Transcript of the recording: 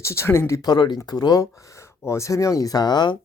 추천 referral 링크로 3명 이상.